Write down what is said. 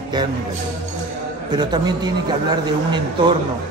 Pero también tiene que hablar de un entorno.